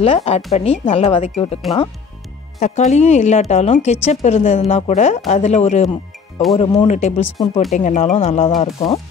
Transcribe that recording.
Add பண்ணி நல்லா வதக்கி விட்டுக்கலாம். தக்காளியும் இல்லாட்டாலும் கெச்சப் இருந்ததுன்னா கூட அதில் ஒரு 3 டேபிள் ஸ்பூன் போட்டிங்கன்னாலும் நல்லா தான் இருக்கும்.